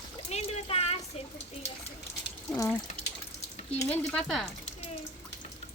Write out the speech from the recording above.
মেহেন্দি পাতা আছে, ফুটে গেছে। কি মেহেন্দি পাতা? হুম।